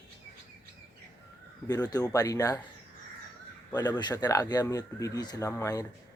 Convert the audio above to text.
বেরোতেও পারি না। পয়লা বৈশাখের আগে আমি একটু বেরিয়েছিলাম মায়ের।